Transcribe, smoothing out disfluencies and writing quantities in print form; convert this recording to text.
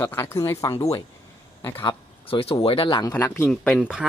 ตาร์ทเครื่องให้ฟังด้วย นะครับ สวยๆ ด้านหลังพนักพิงเป็นผ้า